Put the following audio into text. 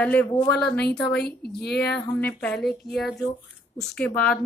पहले वो वाला नहीं था भाई, ये है हमने पहले किया जो, उसके बाद।